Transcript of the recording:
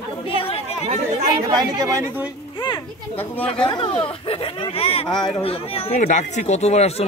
কে পাইনি, কে পাইনি তুই? দেখো তোমার এটা। হ্যাঁ, এটা হয়ে যাবে। তোমাকে ডাকছি কতবার আসছো।